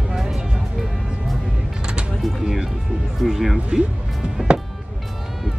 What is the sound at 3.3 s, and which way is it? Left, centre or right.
Speech, centre.